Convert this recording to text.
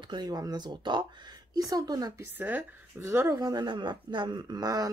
Odkleiłam na złoto i są to napisy wzorowane na